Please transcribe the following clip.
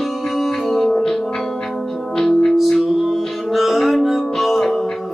सुन न।